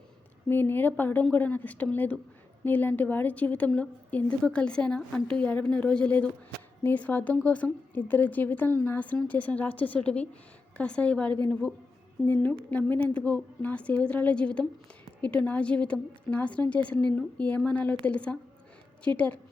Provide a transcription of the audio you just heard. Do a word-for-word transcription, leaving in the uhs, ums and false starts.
మీ నీడ పడడం కూడా నాకు ఇష్టం లేదు. నీలాంటి వాడి జీవితంలో ఎందుకు కలిశానా అంటూ ఏడవని రోజు లేదు. నీ స్వార్థం కోసం ఇద్దరి జీవితాలను నాశనం చేసిన రాక్షసుడివి, కసాయి వాడివి నువ్వు. నిన్ను నమ్మినందుకు నా స్నేహితురాల జీవితం, ఇటు నా జీవితం నాశనం చేసిన నిన్ను ఏమనాలో తెలుసా? చీటర్.